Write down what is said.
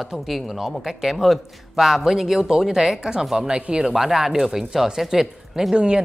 Thông tin của nó một cách kém hơn. Và với những yếu tố như thế, các sản phẩm này khi được bán ra đều phải chờ xét duyệt, nên đương nhiên.